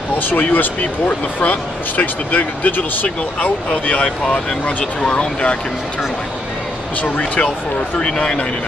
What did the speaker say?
Also a USB port in the front, which takes the digital signal out of the iPod and runs it through our own DAC internally. This will retail for $39.99.